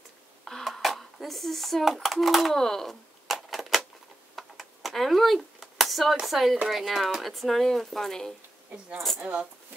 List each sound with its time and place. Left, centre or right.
0.5 s a sound: centre
2.0 s speech: centre
3.3 s typewriter: centre
4.4 s a sound: centre
6.2 s speech: centre
9.2 s speech: right